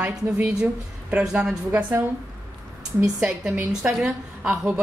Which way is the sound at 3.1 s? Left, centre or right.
Centre.